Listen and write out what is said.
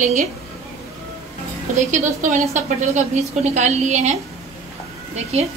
लेंगे। तो देखिए दोस्तों, मैंने सब पटल का बीज को निकाल लिए हैं। देखिए।